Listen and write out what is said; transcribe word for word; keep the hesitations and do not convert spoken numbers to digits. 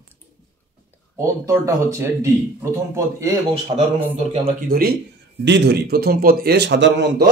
অন্তরটা হচ্ছে ডি। প্রথম পদ এ এবং সাধারণ অন্তরকে আমরা কি ধরি? ডি ধরি। প্রথম পদ এ, সাধারণ অন্তর।